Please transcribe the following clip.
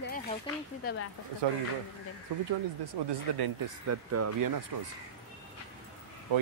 There, how can you see the back of the Sorry, so which one is this? Oh, this is the dentist, that Vienna stores. Oh.